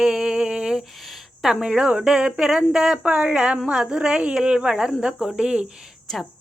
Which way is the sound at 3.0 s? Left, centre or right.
Right.